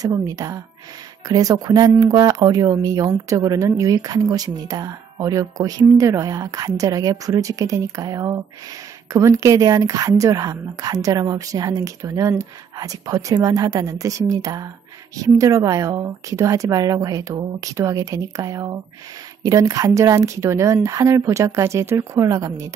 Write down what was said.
봅니다. 그래서 고난과 어려움이 영적으로는 유익한 것입니다. 어렵고 힘들어야 간절하게 부르짖게 되니까요. 그분께 대한 간절함, 간절함 없이 하는 기도는 아직 버틸만 하다는 뜻입니다. 힘들어봐요. 기도하지 말라고 해도 기도하게 되니까요. 이런 간절한 기도는 하늘 보좌까지 뚫고 올라갑니다.